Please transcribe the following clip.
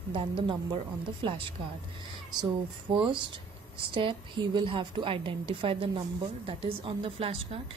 than the number on the flashcard. So first step, he will have to identify the number that is on the flashcard.